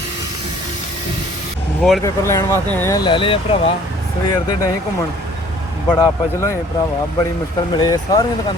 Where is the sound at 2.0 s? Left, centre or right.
Centre.